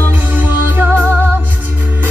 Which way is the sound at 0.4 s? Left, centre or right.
Right.